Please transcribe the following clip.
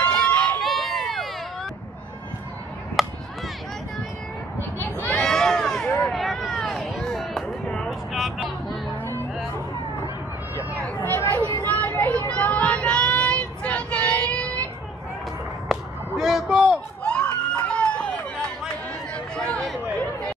Right here, nine, right here, nine. 9, 7. Yeah, ball.